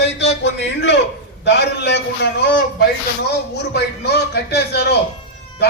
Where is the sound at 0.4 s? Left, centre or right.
Left.